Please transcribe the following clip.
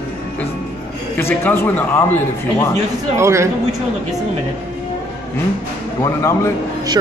Because it comes with an omelet if you want. Yo sí se lo recomiendo mucho lo que es el omelette. You want an omelet? Sure.